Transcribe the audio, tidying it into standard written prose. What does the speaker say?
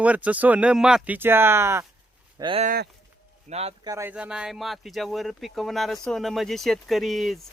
वरच सोनं मातीच्या नाद करायचा नाही. मातीच्या वर पिकवणार सोनं म्हणजे शेतकरीच.